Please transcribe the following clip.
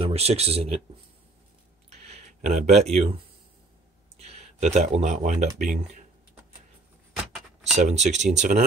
Number 6 is in it. And I bet you that that will not wind up being 7/16 of an